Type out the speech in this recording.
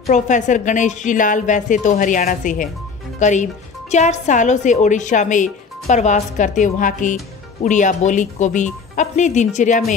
Professor Ganeshi Lal वैसे तो हरियाणा से है, करीब 4 सालों से ओडिशा में प्रवास करते वहां की उड़िया बोली को भी अपनी दिनचर्या में।